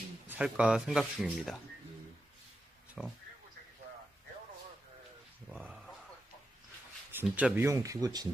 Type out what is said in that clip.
살까 생각 중입니다. 그래서 와, 진짜 미용 기구.